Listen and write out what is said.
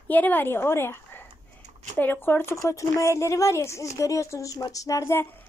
Yeri var ya oraya. Böyle koltuk oturma yerleri var ya, siz görüyorsunuz maçlarda.